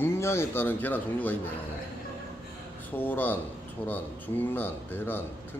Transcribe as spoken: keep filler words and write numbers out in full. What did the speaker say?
중량에 따른 계란 종류가 있네요. 소란, 초란, 중란, 대란,